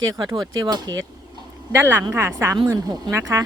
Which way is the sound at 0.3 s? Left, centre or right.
Right.